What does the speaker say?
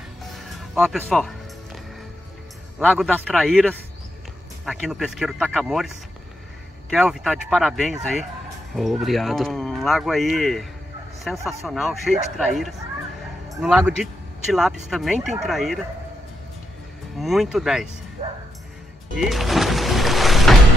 Ó, pessoal, Lago das Traíras, aqui no Pesqueiro Takamores. Kelvin tá de parabéns aí. Obrigado. Um lago aí sensacional, cheio de traíras. No lago de Tilápias também tem traíra. Muito 10. E...